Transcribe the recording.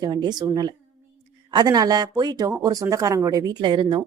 வேண்டிய சூழ்நிலை. அதனால போயிட்டோம். ஒரு சொந்தக்காரங்களுடைய வீட்டில் இருந்தோம்.